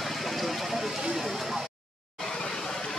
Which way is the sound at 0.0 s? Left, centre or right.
Centre.